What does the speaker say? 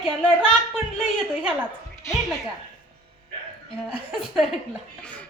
लय राग पण लय येतो ह्यालाच, भेटलं का? सरकला.